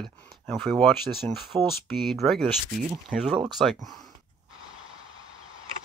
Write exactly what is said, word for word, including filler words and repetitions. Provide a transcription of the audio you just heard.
And if we watch this in full speed, regular speed, here's what it looks like.